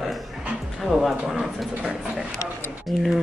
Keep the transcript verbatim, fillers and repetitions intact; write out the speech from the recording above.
I have a lot going on since the party today. You know.